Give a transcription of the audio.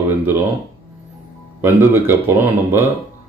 வெந்துடும். வெந்ததுக்கப்புறம் நம்ம